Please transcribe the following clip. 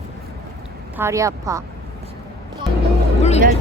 다리 아파.